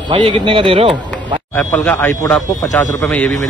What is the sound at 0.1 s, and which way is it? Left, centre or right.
A man's voice, centre.